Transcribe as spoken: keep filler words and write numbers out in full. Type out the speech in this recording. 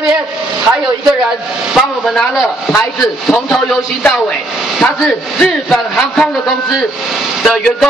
边还有一个人帮我们拿了牌子，从头游行到尾，他是日本航空的公司的员工。